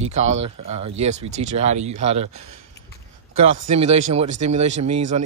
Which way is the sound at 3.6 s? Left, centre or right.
Right.